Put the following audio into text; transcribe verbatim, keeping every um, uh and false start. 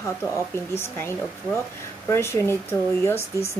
How to open this kind of fruit? First, you need to use this.